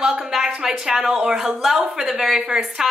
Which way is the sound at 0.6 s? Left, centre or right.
Centre.